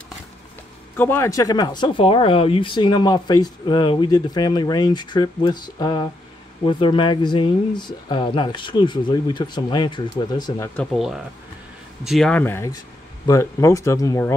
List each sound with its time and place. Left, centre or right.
0.9 s speech: centre
10.8 s speech: centre